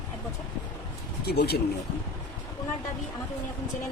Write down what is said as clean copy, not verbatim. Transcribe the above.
1 বছর। কি বলছেন উনি এখন? ওনার দাবি আমাকে উনি এখন চেনেন।